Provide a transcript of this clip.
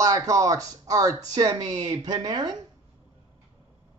Blackhawks, Artemi Panarin.